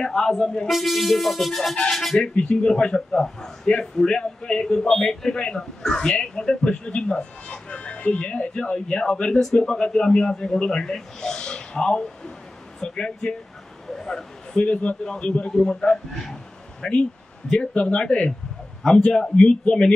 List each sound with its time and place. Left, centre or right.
0.0 s speech: centre
0.7 s speech: centre
2.3 s speech: left
13.8 s a sound: centre
14.7 s speech: left; by 16.3 s centre
16.8 s speech: centre